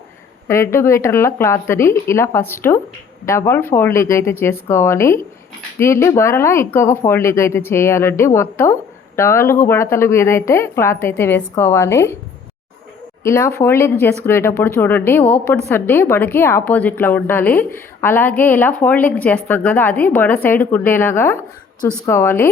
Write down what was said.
2 మీటర్ల క్లాత్ని ఇలా first double folding అయితే చేసుకోవాలి. దీన్ని మరలా ఇంకొక ఫోల్డింగ్ అయితే చేయాలండి. మొత్తం 4 మడతల మీద అయితే క్లాత్ అయితే వేసుకోవాలి. ఇలా ఫోల్డింగ్ చేసుకునేటప్పుడు చూడండి, ఓపెన్స్ అన్నీ మనకి ఆపోజిట్లో ఉండాలి. అలాగే ఇలా ఫోల్డింగ్ చేస్తాం కదా, అది మన సైడ్కు ఉండేలాగా చూసుకోవాలి.